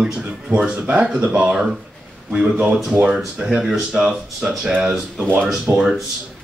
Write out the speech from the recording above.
Towards the back of the bar, we would go towards the heavier stuff, such as the water sports.